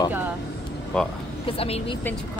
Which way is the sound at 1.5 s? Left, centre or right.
Left.